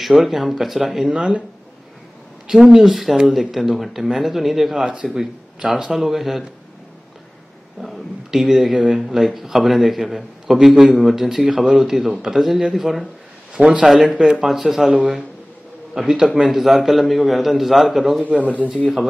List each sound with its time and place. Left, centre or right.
0.0 s speech: centre
2.7 s speech: centre
7.8 s speech: centre
12.4 s speech: centre
13.6 s speech: centre
18.2 s speech: right